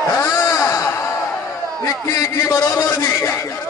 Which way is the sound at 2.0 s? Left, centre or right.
Left.